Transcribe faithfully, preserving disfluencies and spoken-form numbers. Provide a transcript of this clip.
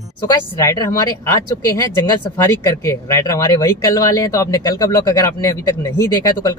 So guys, rider हमारे आ चुके हैं जंगल सफारी करके। राइडर हमारे वही कल वाले हैं, तो आपने कल का ब्लॉग अगर आपने अभी तक नहीं देखा है तो कल।